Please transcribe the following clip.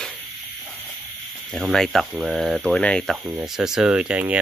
Hôm nay tổng, tối nay tổng sơ sơ cho anh em.